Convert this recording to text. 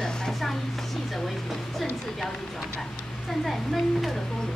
白上衣、系着围裙的政治标记装扮，站在闷热的锅炉。